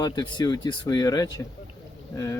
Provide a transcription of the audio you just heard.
Всі оті свої речі.